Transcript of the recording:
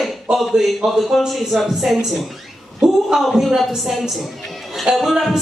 Of the country is representing. Who are we representing? We represent.